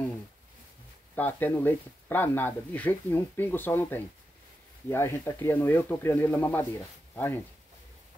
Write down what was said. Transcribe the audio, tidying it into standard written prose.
Tá tendo leite pra nada, de jeito nenhum, pingo só não tem. E aí a gente tá criando, eu tô criando ele na mamadeira, tá, gente?